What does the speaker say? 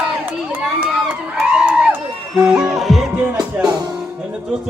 గారికి ఇలాంటి ఆలోచన తప్పడం కాదు. ఏం చేయనచ్చా, నిన్ను చూస్తూ.